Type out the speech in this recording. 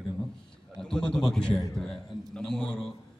ತುಂಬ ತುಂಬ ಖುಷಿ ಆಯಿತು. ನಮ್ಮವರು.